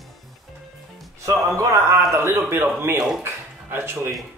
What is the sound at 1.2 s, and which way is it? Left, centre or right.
Speech, right.